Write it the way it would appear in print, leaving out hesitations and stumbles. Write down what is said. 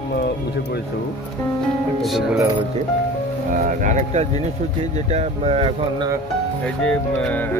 উঠে পড়েছে ও, এসবগুলো হচ্ছে। আর আরেকটা জিনিস হচ্ছে যেটা এখন এই যে।